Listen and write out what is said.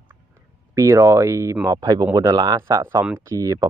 229ដុល្លារស័ក្តិសមជា។